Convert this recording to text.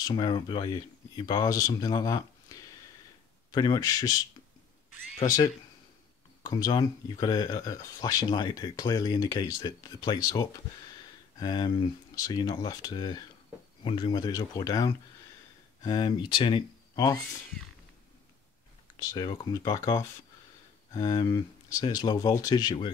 Somewhere up by your bars or something like that. Pretty much just press it, comes on. You've got a flashing light that clearly indicates that the plate's up, so you're not left wondering whether it's up or down. You turn it off, servo comes back off. So it's low voltage, it works.